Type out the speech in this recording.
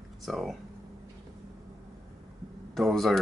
So those are